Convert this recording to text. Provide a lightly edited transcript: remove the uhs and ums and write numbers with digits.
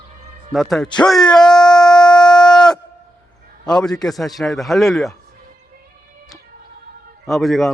나타내 주여! 아버지께서 하시나이다. 할렐루야. 아버지가.